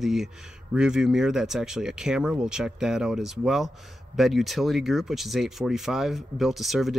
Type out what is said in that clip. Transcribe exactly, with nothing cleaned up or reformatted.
The rear view mirror, that's actually a camera. We'll check that out as well. Bed utility group, which is eight forty-five, built to serve.